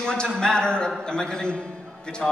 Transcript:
Of matter. Am I getting guitar?